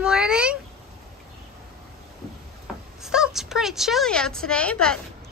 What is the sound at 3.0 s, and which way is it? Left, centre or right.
A woman's voice, centre.